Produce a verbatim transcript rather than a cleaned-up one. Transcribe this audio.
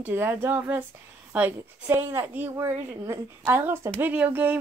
To that office, like saying that D word, and then I lost a video game.